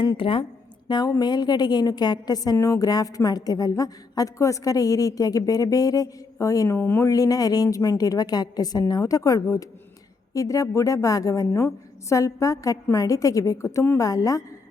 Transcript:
ನಂತರ ನಾವು ಮೇಲ್ಗಡೆಗೆ ಏನು ಕ್ಯಾಕ್ಟಸನ್ನು ಗ್ರಾಫ್ಟ್ ಮಾಡ್ತೇವಲ್ವ, ಅದಕ್ಕೋಸ್ಕರ ಈ ರೀತಿಯಾಗಿ ಬೇರೆ ಬೇರೆ ಏನು ಮುಳ್ಳಿನ ಅರೇಂಜ್ಮೆಂಟ್ ಇರುವ ಕ್ಯಾಕ್ಟಸನ್ನು ನಾವು ತಗೊಳ್ಬೋದು. ಇದರ ಬುಡ ಭಾಗವನ್ನು ಸ್ವಲ್ಪ ಕಟ್ ಮಾಡಿ ತೆಗಿಬೇಕು, ತುಂಬ ಅಲ್ಲ.